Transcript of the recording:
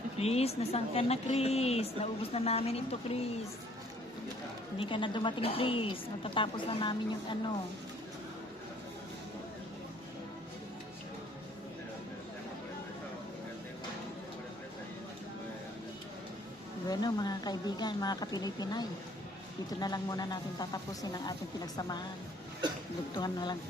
Chris, nasaan ka na, Chris? Naubos na namin ito, Chris. Hindi ka na dumating, Chris. Matatapos na namin yung ano. Bueno, mga kaibigan, mga kapinoy-Pinay, dito na lang muna natin tatapusin ang ating pinagsamahan. Dugtungan na lang.